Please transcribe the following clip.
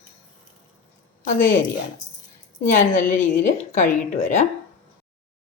അതേ അരിയാണ്. ഞാൻ നല്ല രീതിയിൽ കഴുകിയിട്ട് വരാം.